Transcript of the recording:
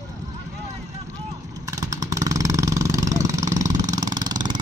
(no speech)